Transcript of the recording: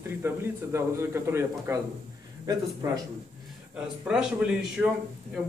Три таблицы, да, вот эта, которую я показываю. Это спрашивали. Спрашивали еще.